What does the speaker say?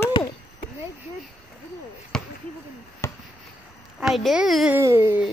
What? Make good videos where people can. I do.